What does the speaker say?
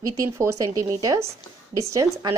Within 4 centimeters distance.